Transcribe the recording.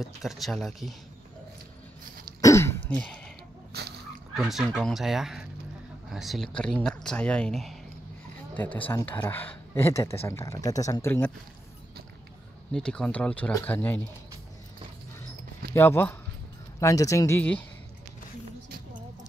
Kerja lagi. Nih kebun singkong saya, hasil keringat saya ini, tetesan darah, tetesan darah, tetesan keringat. Ini dikontrol juragannya ini. Ya apa? Lanjut sing ndi iki?